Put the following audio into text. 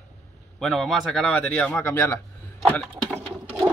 Bueno, vamos a sacar la batería, vamos a cambiarla. Dale.